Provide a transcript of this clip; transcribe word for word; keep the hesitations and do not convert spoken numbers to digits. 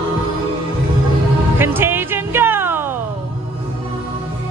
Contagion, go!